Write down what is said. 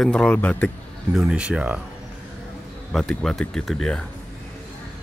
Sentral Batik Indonesia. Batik-batik gitu dia.